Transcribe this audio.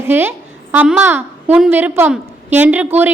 அம்மா, உன் விருப்பம் என்று கூறி.